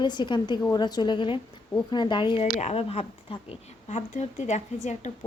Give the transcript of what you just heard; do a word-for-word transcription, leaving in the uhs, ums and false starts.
সেখান থেকে ওরা চলে গেলে ওখানে দাঁড়িয়ে দাঁড়িয়ে আবার ভাবতে থাকে। ভাবতে ভাবতে দেখে যে একটা।